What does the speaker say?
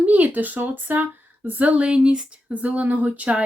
Розумієте, що оця зеленість зеленого чаю.